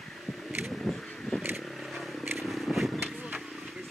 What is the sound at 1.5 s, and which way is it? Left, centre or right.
Vehicle, centre.